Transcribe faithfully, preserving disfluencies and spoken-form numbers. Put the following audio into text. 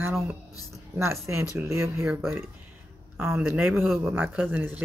I don't, not saying to live here, but um, the neighborhood where my cousin is